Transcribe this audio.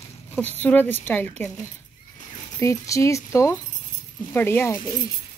खूबसूरत स्टाइल के अंदर। तो ये चीज़ तो बढ़िया है भाई।